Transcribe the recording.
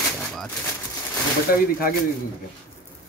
क्या बात है। दुपट्टा भी दिखा के दे दूंगा।